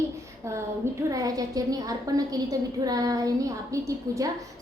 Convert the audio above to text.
विठुरायाच्या चरणी अर्पण केली तर विठुरायाने आपली ती पूजा.